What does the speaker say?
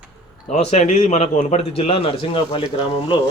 నమస్తే అండి, ఇది మనకు వనపర్తి జిల్లా నరసింగపల్లి గ్రామంలో.